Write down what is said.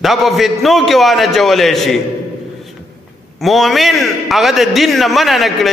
دا په فتنو کې وانه چولې شي. مؤمن هغه د دین نه منع نکړي.